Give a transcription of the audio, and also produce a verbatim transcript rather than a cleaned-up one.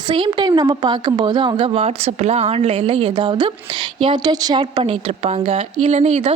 Same time நம்ம பார்க்கும்போது அவங்க வாட்ஸ்அப்பில் ஆன்லைனில் ஏதாவது யார்கிட்ட சேட் பண்ணிகிட்ருப்பாங்க, இல்லைன்னா ஏதாவது.